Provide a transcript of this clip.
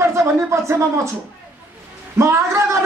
भन्ने पक्षमा म छु। म आग्रह गर्न।